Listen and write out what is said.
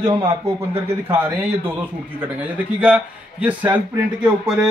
जो हम आपको ओपन करके दिखा रहे हैं ये दो दो सूट की कटिंग है। ये देखिएगा, ये सेल्फ प्रिंट के ऊपर।